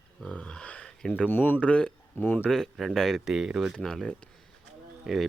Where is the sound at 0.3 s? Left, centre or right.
Centre.